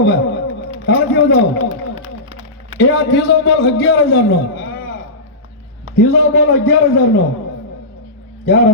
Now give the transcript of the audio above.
ભાઈ, તાળીથી વધાવો. એ આ ત્રીજો બોલ 11,000 નો, ત્રીજો બોલ 11,000 નો. ક્યાં?